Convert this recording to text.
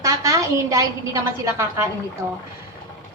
Kakain dahil hindi naman sila kakain nito.